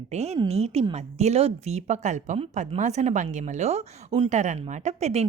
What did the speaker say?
అంటే నీటి మధ్యలో ద్వీపకల్పం పద్మాసన భంగిమలో ఉంటారనమాట. పెద్ద.